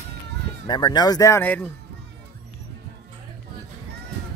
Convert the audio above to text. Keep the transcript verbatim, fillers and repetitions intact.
Remember, nose down, Hayden.